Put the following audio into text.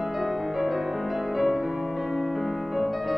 (no speech)